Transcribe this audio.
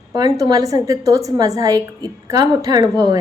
पण तुम्हाला सांगते, तोच माझा एक इतका मोठा अनुभव आहे.